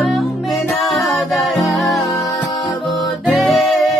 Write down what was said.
Me na daravo,